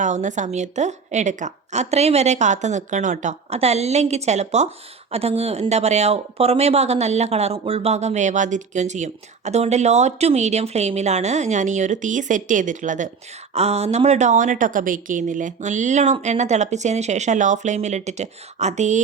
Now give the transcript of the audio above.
ആവുന്ന സമയത്ത് എടുക്കാം. അത്രയും വരെ കാത്ത് നിൽക്കണം കേട്ടോ. അതല്ലെങ്കിൽ ചിലപ്പോൾ അതങ്ങ് എന്താ പറയുക, പുറമേ ഭാഗം നല്ല കളറും ഉൾഭാഗം വേവാതിരിക്കുകയും ചെയ്യും. അതുകൊണ്ട് law to medium ഫ്ലെയിമിലാണ് ഞാൻ ഈ ഒരു തീ സെറ്റ് ചെയ്തിട്ടുള്ളത്. നമ്മൾ ഡോനട്ടൊക്കെ ബേക്ക് ചെയ്യുന്നില്ലേ, നല്ലോണം എണ്ണ തിളപ്പിച്ചതിന് ശേഷം ലോ ഫ്ലെയിമിലിട്ടിട്ട് അതേ.